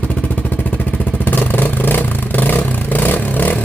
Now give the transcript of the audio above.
(no speech)